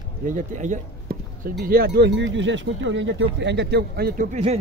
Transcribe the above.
E ainda tem, essas bezerras 2.200 conteúdo, ainda tem o presente.